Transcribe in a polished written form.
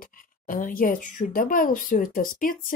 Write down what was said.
Я чуть-чуть добавила все это специи.